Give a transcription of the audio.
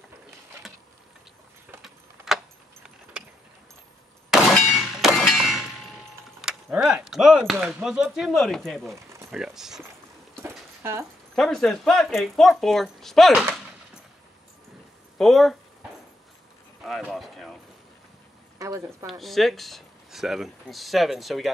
All right, Moen goes muzzle up team loading table. I got. Huh? Timer says 5, 8, 4, 4, spotters. 4. I lost count. I wasn't spotting. 6. 7. And 7. So we got.